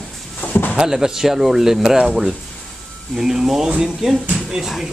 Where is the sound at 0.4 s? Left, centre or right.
Left.